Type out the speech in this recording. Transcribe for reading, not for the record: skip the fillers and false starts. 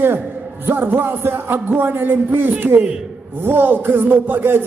Взорвался огонь олимпийский. Волк из «Ну погоди».